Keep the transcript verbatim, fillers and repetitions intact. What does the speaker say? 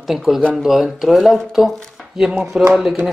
Estén colgando adentro del auto, y es muy probable que en